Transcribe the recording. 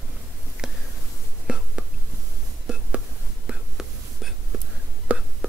Boop, boop, boop, boop, boop.